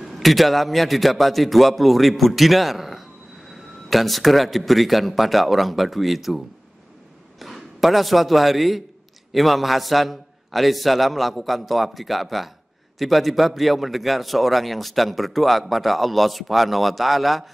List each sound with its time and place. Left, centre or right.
0.1 s a man's voice: centre